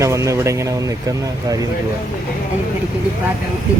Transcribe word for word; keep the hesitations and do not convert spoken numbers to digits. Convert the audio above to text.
വന്ന് ഇവിടെ ഇങ്ങനെ വന്ന് നിൽക്കുന്ന കാര്യം എന്തുവാ? മെഡിക്കൽ ഡിപ്പാർട്ട്മെൻറ്റിൽ.